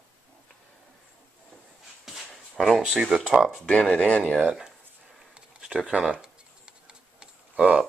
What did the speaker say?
I don't see the tops dented in yet. Still kind of up.